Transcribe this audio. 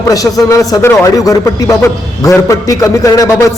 प्रशासनाला सदर वाढीव घरपट्टीबाबत घरपट्टी कमी करण्याबाबत.